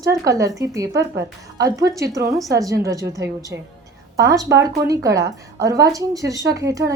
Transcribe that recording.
કલરથી પેપર પર અદ્ભુત ચિત્રોનું સર્જન રજૂ થયું છે. પાંચ બાળકોની કળા અર્વાચીન શીર્ષક હેઠળ.